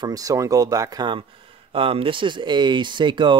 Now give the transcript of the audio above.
From sewinggold.com. This is a Seiko